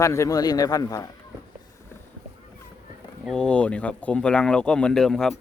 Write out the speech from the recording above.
พันใช้มือลิงได้พันผ่า โอ้นี่ครับคมพลังเราก็เหมือนเดิมครับ